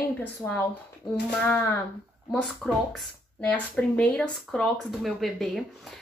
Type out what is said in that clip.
Pessoal, umas Crocs, né? As primeiras Crocs do meu bebê.